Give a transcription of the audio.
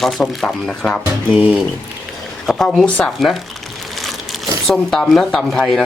ก็ส้มตำนะครับ นี่ กะเพราหมูสับนะ ส้มตำนะตำไทยนะ